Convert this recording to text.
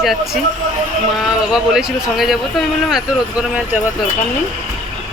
যাচ্ছি। মা বাবা বলেছিল সঙ্গে যাবো, তো আমি বললাম এত রোদ গরমে আর যাওয়ার দরকার নেই।